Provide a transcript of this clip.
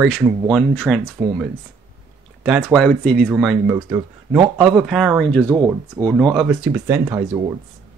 Generation 1 Transformers. That's what I would say these remind me most of. Not other Power Ranger Zords, or not other Super Sentai Zords.